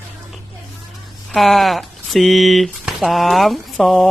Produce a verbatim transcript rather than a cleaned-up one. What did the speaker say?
ห้าสี่สามสอง